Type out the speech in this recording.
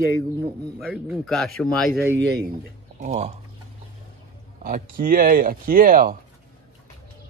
Aí um cacho mais aí ainda. Ó. Aqui é, ó.